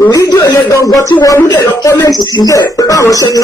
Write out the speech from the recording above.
Fídíò yẹn gangan tí wọ́n lúdẹ̀ lọ comment síbẹ̀ pé báwọn ṣe.